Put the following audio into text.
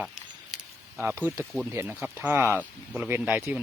พืชตระกูลเห็ดนะครับ ถ้าบริเวณใดที่มัน